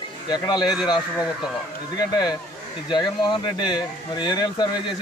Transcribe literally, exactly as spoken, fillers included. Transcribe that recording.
ఎక్కడా లేదు ఈ రాష్ట్ర ప్రభుత్వంలో. ఎందుకంటే ఈ జగన్మోహన్ రెడ్డి మరి ఏరియల్ సర్వే చేసి.